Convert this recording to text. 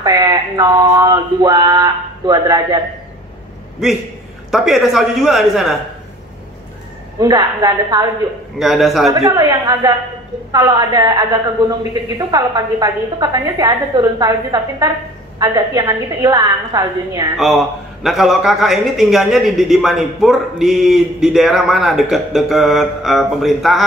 Sampai 0, 2, 2 derajat. Wih, tapi ada salju juga nggak di sana? Enggak ada salju. Nggak ada salju. Tapi kalau ada agak ke gunung dikit gitu, kalau pagi-pagi itu katanya sih ada turun salju, tapi ntar agak siangan gitu hilang saljunya. Oh, nah kalau kakak ini tinggalnya di Manipur, di daerah mana? Dekat-dekat pemerintahan?